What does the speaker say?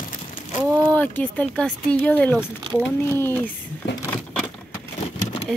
Oh, aquí está el castillo de los ponis.